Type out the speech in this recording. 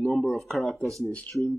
Number of characters in a string.